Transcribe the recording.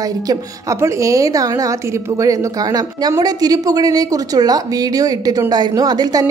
ആയിരിക്കും. അപ്പോൾ ഏതാണ് ആ തിരുപ്പുകഴ് എന്ന് കാണാം. നമ്മുടെ തിരുപ്പുകഴിനെ കുറിച്ചുള്ള വീഡിയോ ഇട്ടിട്ടുണ്ടായിരുന്നു. അതിൽ തന്നെ.